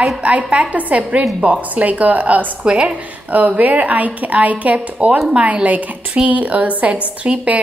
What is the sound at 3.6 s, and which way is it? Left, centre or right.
A woman's voice, right.